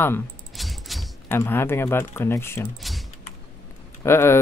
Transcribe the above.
I'm having a bad connection. Uh-oh.